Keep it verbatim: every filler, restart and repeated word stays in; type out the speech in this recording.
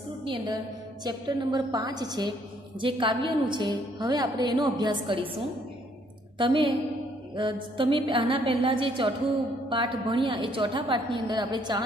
સંસ્કૃતની અંદર chapter number પાંચ છે, જે કાવ્યનું છે. હવે આપણે એનો અભ્યાસ કરીશું. તમે તમે આના પહેલાં જે ચોથું પાઠ ભણ્યા, એ ચોથા પાઠની અંદર આપણે ચાણ.